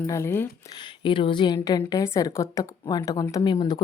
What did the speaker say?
ఉండాలి. ఈరోజు ఏంటంటే సరికొత్త వంటకంతో మీ ముందుకు.